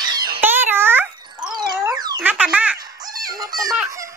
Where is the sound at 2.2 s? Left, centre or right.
Centre.